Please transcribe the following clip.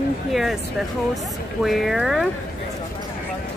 Here is the whole square.